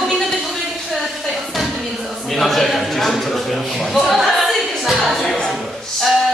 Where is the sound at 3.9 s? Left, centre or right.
Centre.